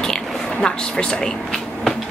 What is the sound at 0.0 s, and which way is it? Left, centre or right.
Speech, centre.